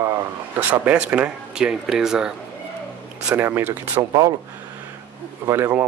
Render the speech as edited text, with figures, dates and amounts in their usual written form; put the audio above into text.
Da Sabesp, né, que é a empresa de saneamento aqui de São Paulo, vai levar uma